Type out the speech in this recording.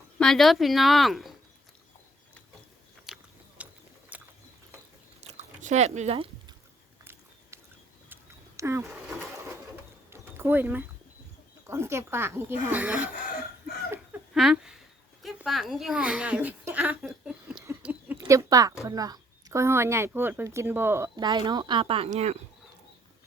มาเด้อพี่น้อง แซ่บอยู่ได้ อ้าว คุยได้ไหม ก่อนเจ็บปากกี่ห่อใหญ่ ฮะ เจ็บปากกี่ห่อใหญ่ เจ็บปากเพิ่นว่าค่อยห่อใหญ่โพดเพิ่นกินบ่ได้เนาะอาปากยาก